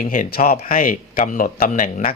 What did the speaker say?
งเห็นชอบให้กำหนดตำแหน่งนัก